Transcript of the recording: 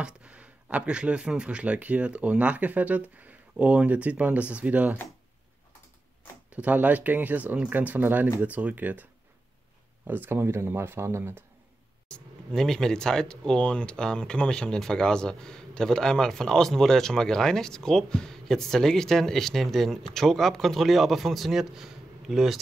Abgeschliffen, frisch lackiert und nachgefettet. Und jetzt sieht man, dass es wieder total leichtgängig ist und ganz von alleine wieder zurückgeht. Also jetzt kann man wieder normal fahren damit. Nehme ich mir die Zeit und kümmere mich um den Vergaser. Der wird einmal von außen, wurde jetzt schon mal gereinigt, grob. Jetzt zerlege ich den, ich nehme den Choke ab, kontrolliere, ob er funktioniert, löse